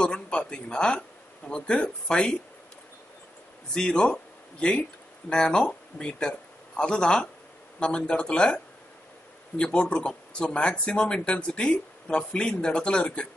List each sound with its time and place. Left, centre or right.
0.0 s speech: centre
3.7 s speech: centre
9.6 s speech: centre